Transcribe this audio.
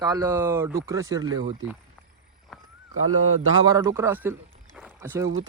काल डुकरं शिरले होती. काल 10-12 डुकरं असतील असे.